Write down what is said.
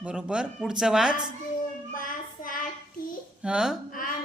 बरोबर. पुढचं वाच. आजोबासाठी. हां.